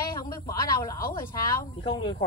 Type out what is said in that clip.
Không biết bỏ đâu lỗ rồi sao? Thì không.